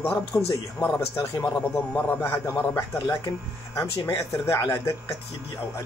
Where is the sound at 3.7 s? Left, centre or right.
Left.